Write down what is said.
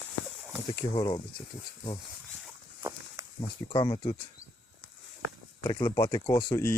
Отаке робиться тут. О. Маслюками тут приклепати косу і.